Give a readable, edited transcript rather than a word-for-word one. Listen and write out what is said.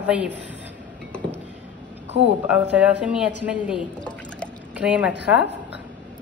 أضيف كوب أو 300 ملي كريمة خفق.